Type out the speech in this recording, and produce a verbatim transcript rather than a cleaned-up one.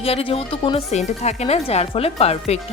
ভিনিগারে যেহেতু কোনো সেন্ট থাকে না, যার ফলে পারফেক্ট।